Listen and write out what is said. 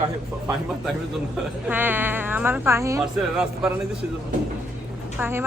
ফাহিমা টাইমের জন্য। হ্যাঁ, আমার ফাহিম। পার্সেল আসতে পারে না যে সেজন্য। ফাহিম।